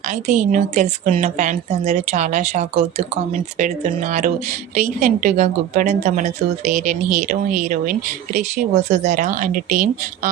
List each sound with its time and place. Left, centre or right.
0.1 s speech: right